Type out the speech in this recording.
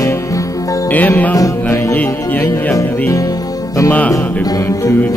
အဲမောင်လှန်ရေးပြန်ရသည် ဗမာတကွန်ထူ။